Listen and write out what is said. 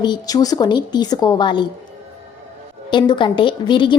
చూసుకొని తీసుకోవాలి. ఎందుకంటే విరిగిన